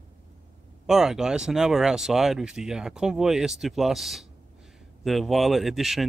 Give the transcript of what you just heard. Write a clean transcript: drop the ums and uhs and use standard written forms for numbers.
Alright guys, so now we're outside with the Convoy S2 Plus, the Violet Edition.